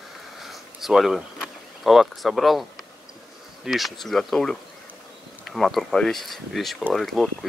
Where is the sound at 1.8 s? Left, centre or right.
Centre.